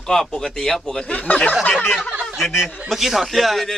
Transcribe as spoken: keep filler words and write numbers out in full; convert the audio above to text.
ก็ปกติครับปกติ เย็นเย็นดีเย็นดี เมื่อกี้ถอดเสื้อ